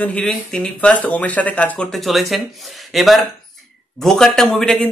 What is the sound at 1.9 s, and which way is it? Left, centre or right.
Speech, centre.